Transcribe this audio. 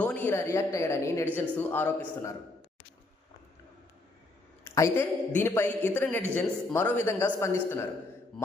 ధోని ఇలా రియాక్ట్ అయ్యాడని నెటిజన్స్ ఆరోపిస్తున్నారు. అయితే దీనిపై ఇతర నెటిజన్స్ మరో విధంగా స్పందిస్తున్నారు.